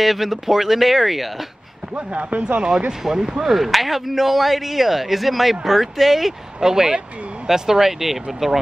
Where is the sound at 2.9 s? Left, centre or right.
Centre.